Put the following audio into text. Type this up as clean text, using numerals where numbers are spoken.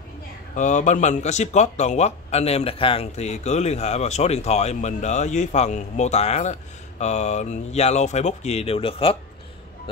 Bên mình có ship code toàn quốc, anh em đặt hàng thì cứ liên hệ vào số điện thoại mình để dưới phần mô tả đó. Zalo, Facebook gì đều được hết.